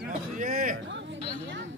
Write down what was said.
मौसी।